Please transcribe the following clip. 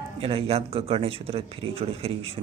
यसलाई याद गर्ने सूत्र फेरि एकचोटि फेरि।